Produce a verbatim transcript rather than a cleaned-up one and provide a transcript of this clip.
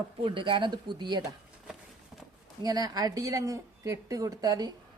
ഉറപ്പുണ്ട്, കാരണം ഇത് പുതിയതാ. ഇങ്ങനെ അടിയിലങ്ങ് കെട്ട് കൊടുത്താൽ.